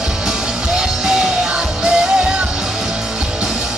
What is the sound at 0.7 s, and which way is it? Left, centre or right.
Music, centre.